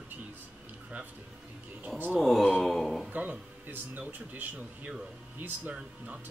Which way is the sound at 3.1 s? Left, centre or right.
Centre.